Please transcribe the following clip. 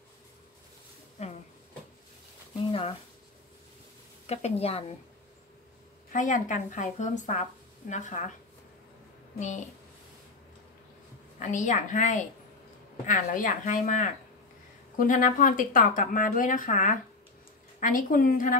นี่นะ ก็เป็นยัน ผ้ายันกันภัยเพิ่มทรัพย์นะคะ นี่ อันนี้อยากให้ อ่านแล้วอยากให้มาก คุณธนพรติดต่อกลับมาด้วยนะคะ อันนี้คุณธน